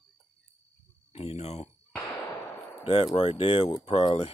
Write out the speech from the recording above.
You know, that right there would probably